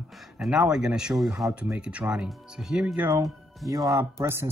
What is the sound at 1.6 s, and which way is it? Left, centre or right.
Speech, centre.